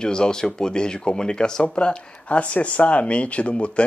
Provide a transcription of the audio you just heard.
Usar o seu poder de comunicação para acessar a mente do mutante.